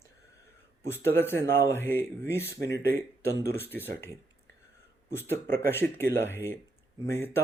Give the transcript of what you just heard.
पुस्तकाचे नाव आहे 20 मिनिटे तंदुरुस्तीसाठी. पुस्तक प्रकाशित केलं आहे मेहता.